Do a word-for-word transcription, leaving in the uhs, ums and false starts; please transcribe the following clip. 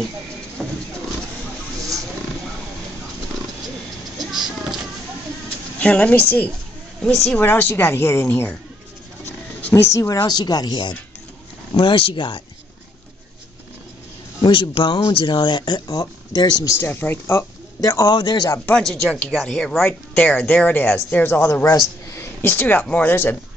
Here, let me see. Let me see what else you got hid in here. Let me see what else you got hid. What else you got? Where's your bones and all that? Uh, oh, there's some stuff right. Oh, there. Oh, there's a bunch of junk you got here right there. There it is. There's all the rest. You still got more. There's a